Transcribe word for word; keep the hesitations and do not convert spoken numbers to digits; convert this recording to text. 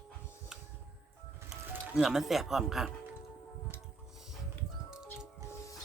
เนื้อมันแสบพร้อมค่ะ